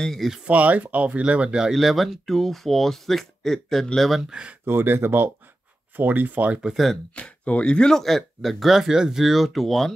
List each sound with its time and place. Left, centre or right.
0.0 s speech: centre
0.5 s speech: right
1.7 s speech: centre
4.3 s speech: centre
4.6 s speech: right
6.7 s speech: centre
7.2 s speech: left; by 9.9 s centre